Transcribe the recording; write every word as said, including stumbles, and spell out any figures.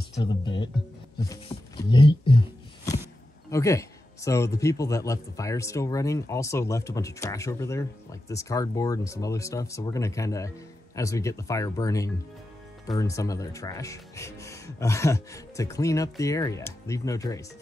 For the bit. Just yeet. Okay, so the people that left the fire still running also left a bunch of trash over there, like this cardboard and some other stuff. So we're gonna kinda, as we get the fire burning, burn some of their trash uh, to clean up the area, leave no trace.